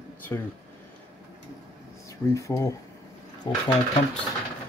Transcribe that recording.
2, 3, 4, 4, 5 pumps.